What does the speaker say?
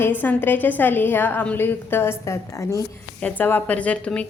संत्र्याच्या साली ह्या आम्लयुक्त असतात आणि याचा वापर जर तुम्ही